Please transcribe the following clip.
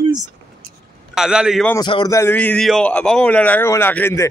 Ah, dale, que vamos a cortar el vídeo. Vamos a hablar acá con la gente.